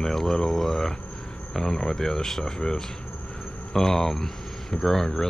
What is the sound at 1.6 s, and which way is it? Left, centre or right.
Speech, centre.